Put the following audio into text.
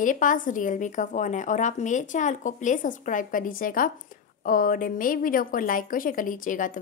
मेरे पास Realme का phone है और आप मेरे चैनल को प्लीज़ सब्सक्राइब कर लीजिएगा और मेरे वीडियो को लाइक और शेयर कर लीजिएगा। तो।